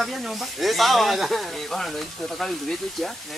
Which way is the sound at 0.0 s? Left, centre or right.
Centre.